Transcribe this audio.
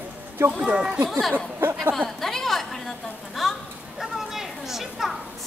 ショックだよ。どうだろう。やっぱ誰があれだったのかな。あのね、審判。